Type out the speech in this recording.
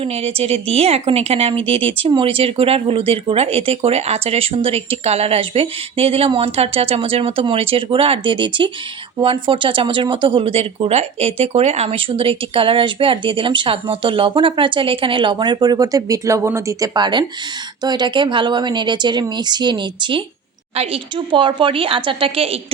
নেড়ে চেড়ে দিয়ে এখন এখানে আমি দিয়ে দিচ্ছি মরিচের গুঁড়া আর হলুদের গুঁড়া। এতে করে আচারের সুন্দর একটি কালার আসবে। দিয়ে দিলাম 1/3 চা চামচের মতো মরিচের গুঁড়া আর দিয়ে দিচ্ছি 1/4 চা চামচের মতো হলুদের গুঁড়া। এতে করে আমি সুন্দর একটি কালার আসবে। আর দিয়ে দিলাম স্বাদ মতো লবণ। আপনারা চাইলে এখানে লবণের পরিবর্তে বিট লবণও দিতে পারেন। তো এটাকে ভালোভাবে নেড়ে চেড়ে মিশিয়ে নিচ্ছি। আর একটু পরপরই আচারটাকে একটু